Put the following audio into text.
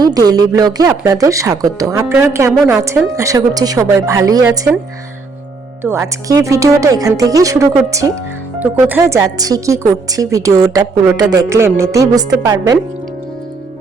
Daily ব্লগে আপনাদের স্বাগত। আপনারা কেমন আছেন? আশা করছি সবাই ভালোই আছেন। তো আজকে ভিডিওটা এখান থেকেই শুরু করছি। তো কোথায় যাচ্ছি, কি করছি, ভিডিওটা পুরোটা দেখলে এমনিতেই বুঝতে পারবেন।